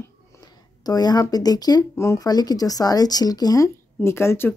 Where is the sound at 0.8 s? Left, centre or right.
Left.